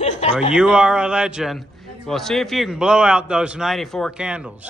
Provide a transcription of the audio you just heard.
Well, you are a legend. Well, see if you can blow out those 94 candles.